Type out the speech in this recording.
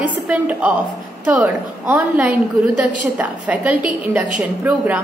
Participant of third online Guru Dakshata Faculty Induction Program.